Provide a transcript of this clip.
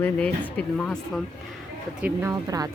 Млинець під маслом потрібно обрати.